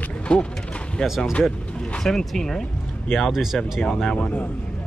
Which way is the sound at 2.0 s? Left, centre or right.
Centre.